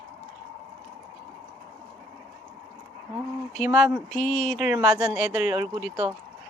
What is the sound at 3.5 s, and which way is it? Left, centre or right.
Speech, centre.